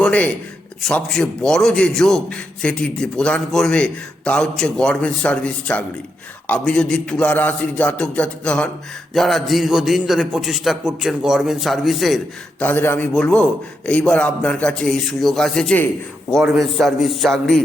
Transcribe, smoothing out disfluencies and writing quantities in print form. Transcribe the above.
জীবনে সবচেয়ে বড় যে যোগ সেটি প্রদান করবে তা হচ্ছে গভর্নমেন্ট সার্ভিস চাকরি। আপনি যদি তুলা রাশির জাতক জাতিকা হন, যারা দীর্ঘদিন ধরে প্রচেষ্টা করছেন গভর্নমেন্ট সার্ভিসের, তাদের আমি বলবো এইবার আপনার কাছে এই সুযোগ এসেছে গভর্নমেন্ট সার্ভিস চাকরির।